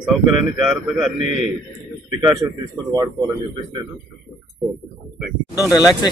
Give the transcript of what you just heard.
సౌకర్యాన్ని జాగ్రత్తగా అన్ని ప్రికాషన్స్ తీసుకొని వాడుకోవాలని చెప్పేసి నేను కోరుతున్నాను. Thank you. Relaxation.